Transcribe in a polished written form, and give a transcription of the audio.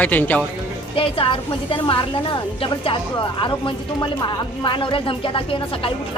त्यांच्यावर? त्याचा आरोप म्हणजे त्याने मारलं ना, डबल आरोप म्हणजे तो मला मानवऱ्याला धमक्या दाखवे ना, सकाळी उठला.